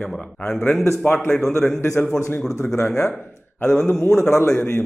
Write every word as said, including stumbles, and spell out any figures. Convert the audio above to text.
Camera. And ரெண்டு spot light வந்து ரெண்டு செல்ஃபோன்ஸ்லையும் கொடுத்துருக்காங்க. அது வந்து மூணு கலரில் எரியும்.